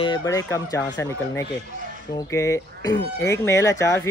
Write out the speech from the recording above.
बड़े कम चांस है निकलने के, क्योंकि एक मेल है 4।